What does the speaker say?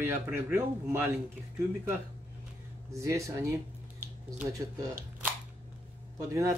Я приобрел в маленьких тюбиках. Здесь они, значит, по 12.